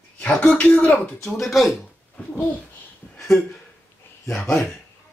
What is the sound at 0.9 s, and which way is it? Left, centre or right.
Speech, centre.